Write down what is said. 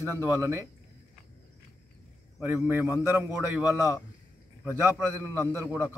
నందువల్లనే మరి మేమందరం కూడా ఇవాళ ప్రజాప్రతినిధులందరూ కూడా.